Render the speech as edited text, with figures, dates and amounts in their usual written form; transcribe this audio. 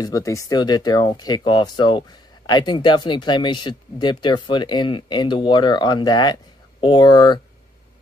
But they still did their own kickoff. So I think definitely Playmate should dip their foot in the water on that, or